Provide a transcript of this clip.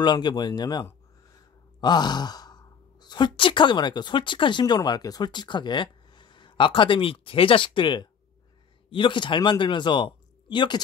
놀라는 게 뭐였냐면, 아, 솔직하게 말할게요. 솔직한 심정으로 말할게요. 솔직하게. 아카데미 개자식들 이렇게 잘 만들면서 이렇게.